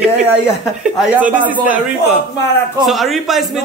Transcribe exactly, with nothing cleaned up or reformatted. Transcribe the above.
Yeah, yeah, yeah. I am bad So this is the boy. arepa. Fuck, Maraco. So arepa is made.